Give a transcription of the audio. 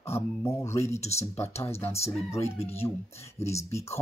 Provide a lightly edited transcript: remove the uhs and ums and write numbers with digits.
I'm more ready to sympathize than celebrate with you. It is because